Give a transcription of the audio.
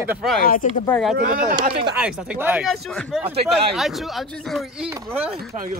The fries. I take the burger. I take the burger. I take the ice. I take the ice. Why you guys choosing burgers? I take the ice. I'm choosing what we eat, bro.